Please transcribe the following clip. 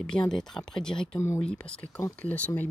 C'est bien d'être après directement au lit parce que quand le sommeil.